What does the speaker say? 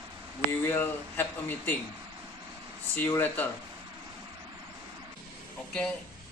We will have a meeting. See you later. Okay.